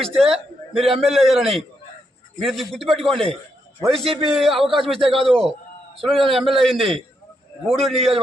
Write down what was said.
ఇస్తే మీరు ఎమ్మెల్యే అయ్యారని మీరు గుర్తుపెట్టుకోండి. వైసీపీ అవకాశం ఇస్తే కాదు సునీల్ ఎమ్మెల్యే అయింది. గూడూరు నియోజకవర్గ.